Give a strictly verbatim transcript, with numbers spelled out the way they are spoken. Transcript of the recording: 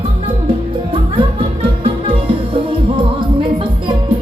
ของน้องของน้องของน้องของน้องของแม่นฟังเสียง